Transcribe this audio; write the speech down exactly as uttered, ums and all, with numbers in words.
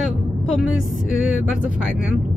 Pomysł y, bardzo fajny.